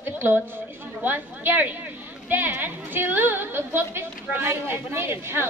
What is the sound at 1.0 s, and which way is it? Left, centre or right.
A woman's voice, right.